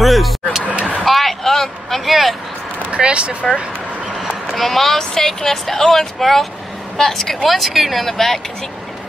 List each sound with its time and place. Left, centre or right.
0.0 s a sound: centre
2.9 s speech: right
4.6 s speech: centre
7.4 s speech: centre